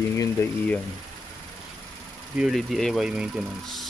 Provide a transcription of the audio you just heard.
Yung Hyundai Eon. Purely DIY maintenance.